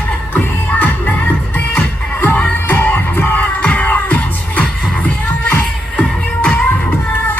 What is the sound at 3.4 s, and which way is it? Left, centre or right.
Music, left.